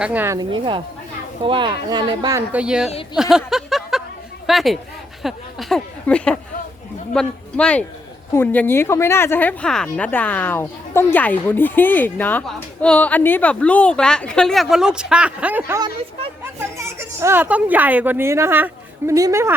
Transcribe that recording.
ก็งานอย่างนี้ค่ะ เพราะว่างานในบ้านก็เยอะ ไม่ แม่ มันไม่หุ่นอย่างนี้เขาไม่น่าจะให้ผ่านนะดาว ต้องใหญ่กว่านี้อีกเนาะเอออันนี้แบบลูกแล้วเขาเรียกว่าลูกช้างแล้วมันไม่ใช่ เออต้องใหญ่กว่านี้นะคะอันนี้ไม่ผ่าน